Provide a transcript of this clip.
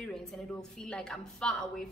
And it will feel like I'm far away.